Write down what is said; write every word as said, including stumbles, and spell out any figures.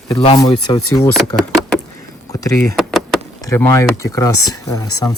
Відламуються оці вусика, котрі тримають якраз е, сам.